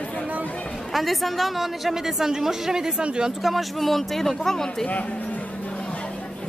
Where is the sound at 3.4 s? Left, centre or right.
Centre.